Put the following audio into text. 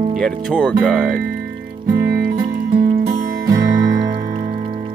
He had a tour guide.